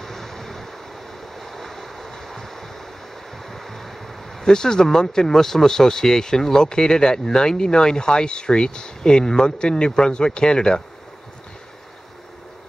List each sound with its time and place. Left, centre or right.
0.0 s vehicle: centre
1.3 s waves: centre
3.4 s a sound: centre
4.4 s speech: left